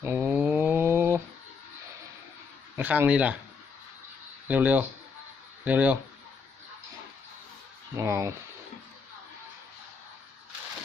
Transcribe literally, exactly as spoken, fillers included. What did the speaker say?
โอ้ ข้างนี้ล่ะ เร็วเร็ว เร็วเร็ว อ๋อ